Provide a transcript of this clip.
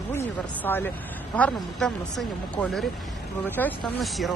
В універсалі, в гарному темно-синьому кольорі, вибачаюсь, темно-сірому.